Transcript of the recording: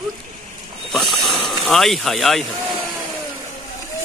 I high I high.